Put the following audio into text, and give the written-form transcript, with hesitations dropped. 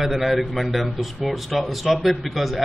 Then I recommend them to stop it, because